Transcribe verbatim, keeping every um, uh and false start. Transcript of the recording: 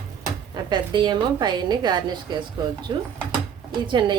ఆ పెద్ద ఏమో పైన గార్నిష్ చేసుకోవచ్చు. ఈ చిన్న.